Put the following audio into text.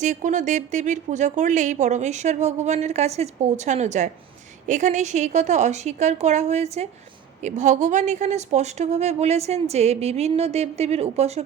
যে কোনো দেবদেবীর পূজা করলেই পরমেশ্বর ভগবানের কাছে পৌঁছানো যায়। এখানে সেই কথা অস্বীকার করা হয়েছে। ভগবান এখানে স্পষ্টভাবে বলেছেন যে বিভিন্ন দেবদেবীর উপাসক।